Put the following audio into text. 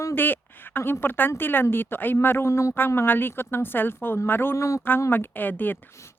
Hindi, ang importante lang dito ay marunong kang mangalikot ng cellphone, marunong kang mag-edit.